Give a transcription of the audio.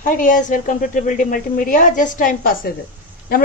Hi dears, welcome to Triple D Multimedia. Just time pass இது.